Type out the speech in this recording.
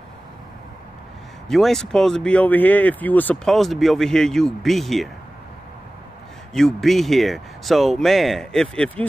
You ain't supposed to be over here. If you were supposed to be over here, you'd be here. You be here. So, man, if you